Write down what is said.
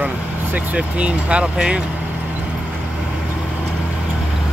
On a 615 paddle pan.